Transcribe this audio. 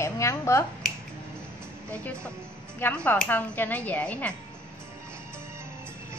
Kẽm ngắn bớt để chú gắm vào thân cho nó dễ nè.